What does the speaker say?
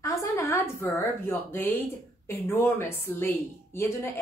As an adverb یا قید، enormously، یه دونه.